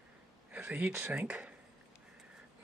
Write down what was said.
As a heat sink.